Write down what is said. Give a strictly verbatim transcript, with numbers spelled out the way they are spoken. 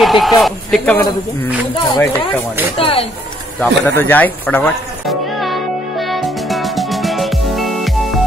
টেক্কা টেক্কা মেরে দিচ্ছে। সবাই টেক্কা মারে। তো আপাতত যাই ফটাফট।